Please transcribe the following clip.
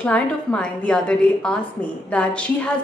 Client of mine the other day asked me that she has